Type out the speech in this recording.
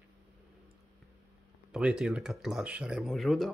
بغيتي اللي كتطلع للشارع موجودة.